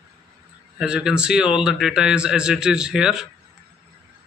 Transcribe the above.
As you can see, all the data is as it is here.